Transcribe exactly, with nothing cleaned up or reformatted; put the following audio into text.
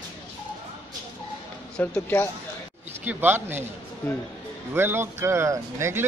Sir तो क्या इसकी बात नहीं, वे लोग नेगलेक्ट।